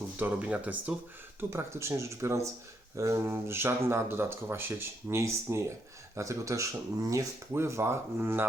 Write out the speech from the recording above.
Do robienia testów. Tu praktycznie rzecz biorąc żadna dodatkowa sieć nie istnieje. Dlatego też nie wpływa na